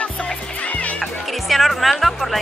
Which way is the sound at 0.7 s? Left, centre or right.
Left.